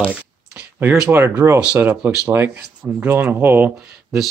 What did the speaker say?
Well, here's what a drill setup looks like. I'm drilling a hole. This